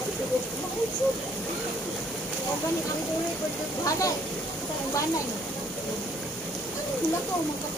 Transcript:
O gani ang uri ko Banay. Sa banay. Ano mulakaw man ka.